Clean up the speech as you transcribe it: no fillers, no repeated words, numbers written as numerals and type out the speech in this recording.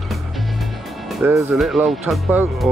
There's a little old tugboat,